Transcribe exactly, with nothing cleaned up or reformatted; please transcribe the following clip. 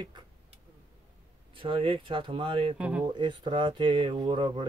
एक एक साथ हमारे तो वो इस तरह थे, वो रबड़।